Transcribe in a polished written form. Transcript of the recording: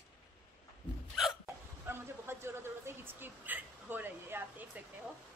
और मुझे बहुत जोरों जोरों से हिचकी हो रही है, आप देख सकते हो।